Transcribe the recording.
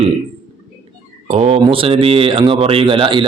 ഓ മൂസ നബിയെ, അങ്ങ് പറയുക, ലാ.